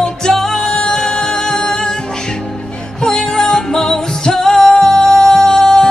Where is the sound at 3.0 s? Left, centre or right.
Centre.